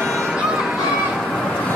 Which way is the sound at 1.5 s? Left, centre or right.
Left.